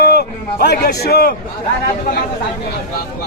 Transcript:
1100।